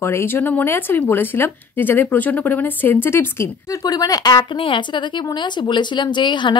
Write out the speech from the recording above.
করে। এই জন্য মনে আছে আমি বলেছিলাম যে যাদের প্রচন্ড পরিমাণে সেন্সিটিভ স্কিন, প্রচুর পরিমাণে অ্যাকনে আছে, তাদেরকে মনে আছে বলেছিলাম যে হানা।